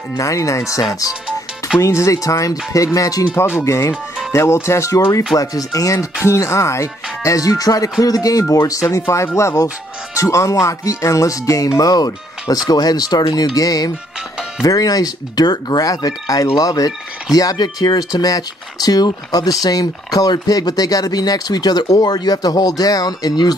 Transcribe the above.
99 cents. Tweens is a timed pig matching puzzle game that will test your reflexes and keen eye as you try to clear the game board 75 levels to unlock the endless game mode. Let's go ahead and start a new game. Very nice dirt graphic. I love it. The object here is to match two of the same colored pig, but they got to be next to each other, or you have to hold down and use